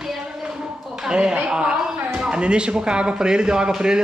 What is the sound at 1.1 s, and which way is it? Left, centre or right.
Speech, right.